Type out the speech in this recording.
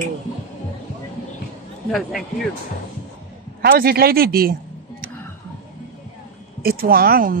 No, thank you. How is it, Lady D? It's warm.